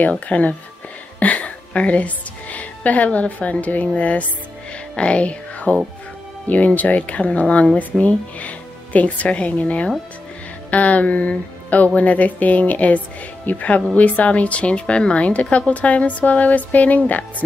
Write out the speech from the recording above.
Kind of artist, but I had a lot of fun doing this. I hope you enjoyed coming along with me. Thanks for hanging out. Oh, one other thing is you probably saw me change my mind a couple times while I was painting. That's